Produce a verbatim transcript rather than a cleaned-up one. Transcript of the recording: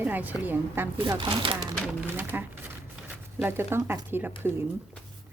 ลายเฉลียงตามที่เราต้องการอย่างนี้นะคะ เราจะต้องอัดทีละผืน